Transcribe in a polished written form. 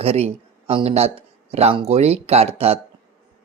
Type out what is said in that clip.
घरी अंगणात रांगोळी काढतात.